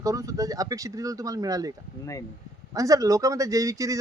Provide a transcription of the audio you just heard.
करून सुद्धा जे अपेक्षित रिझल्ट तुम्हाला मिळाले का? नाही. आणि सर, लोक म्हणतात जैविकचे.